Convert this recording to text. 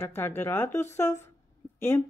40 градусов и